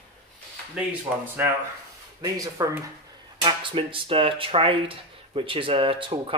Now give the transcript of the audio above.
These ones now, these are from Axminster Trade, which is a tool